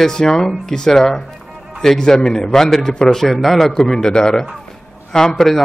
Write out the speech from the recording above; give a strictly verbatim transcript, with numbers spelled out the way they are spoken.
Question qui sera examinée vendredi prochain dans la commune de Dahra en présence.